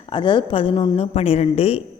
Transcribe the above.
அதாவது 11, 12.